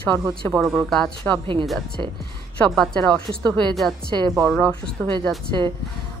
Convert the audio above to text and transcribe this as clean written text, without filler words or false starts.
ঝড় হচ্ছে, বড় বড় গাছ সব ভেঙে যাচ্ছে, সব বাচ্চারা অসুস্থ হয়ে যাচ্ছে, বড়রা অসুস্থ হয়ে যাচ্ছে।